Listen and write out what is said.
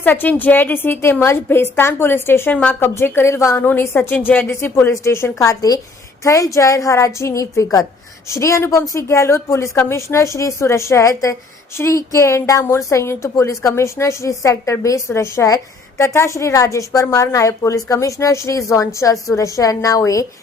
Sachin GIDC તેમજ Bhestan police સ્ટેશનમાં કબજે કરેલ વાહનોની સચિન GIDC police station ખાતે થયેલ જાહેર હરાજીની વિગત. શ્રી અનુપમસિંહ ગેહલોત, પોલીસ કમિશનર શ્રી સુરત શહેર, શ્રી કે.એન. ડામોર, સંયુક્ત police commissioner Shri sector 2, Surat શહેર તથા શ્રી રાજેશ પરમાર, નાયબ police commissioner Shri zone 6, Surat શહેરનાઓએ.